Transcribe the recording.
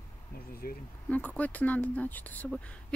Нужно зерен. Ну, какой-то надо, да, что-то с собой.